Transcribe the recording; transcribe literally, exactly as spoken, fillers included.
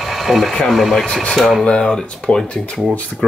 On the camera makes it sound loud, it's pointing towards the ground.